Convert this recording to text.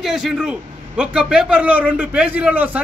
చేసిండ్రు? ఒక్క పేపర్లో 2 పేజీలలో.